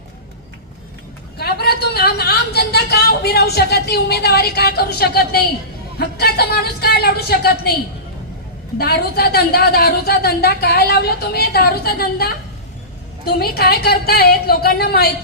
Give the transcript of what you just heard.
का बरं तुम्ही आम जनता का उभी राहू शकत नाही? उमेदवारी का करू शकत नाही? हक्काचा माणूस का लढू शकत नाही? दारूचा धंदा, दारूचा धंदा काय लावला तुम्ही? दारूचा धंदा तुम्ही काय करतायत लोकांना माहित.